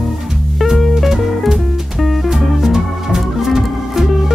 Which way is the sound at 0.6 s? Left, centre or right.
Centre.